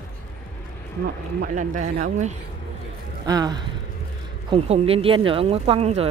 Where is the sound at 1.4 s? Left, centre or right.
Right.